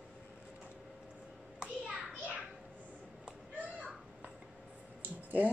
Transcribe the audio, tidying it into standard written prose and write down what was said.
Ok.